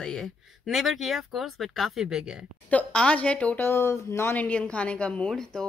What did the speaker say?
सही है, नेबर की है of course, but काफ़ी बिग है। तो आज है टोटल नॉन इंडियन खाने का मूड। तो।